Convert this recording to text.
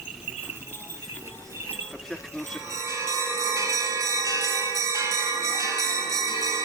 По-всякому.